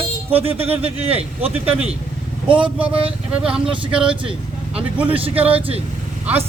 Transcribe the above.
প্রতিহত করতে গিয়ে অতীতে আমি বহুতভাবে এভাবে হামলার শিকার হয়েছি, আমি গুলির শিকার হয়েছি। আজ।